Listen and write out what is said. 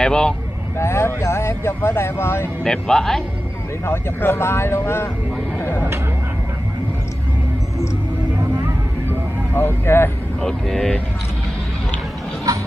Đẹp không? Đẹp, trời em chụp phải đẹp rồi. Đẹp vãi. Điện thoại chụp vô like luôn á. Ok. Ok.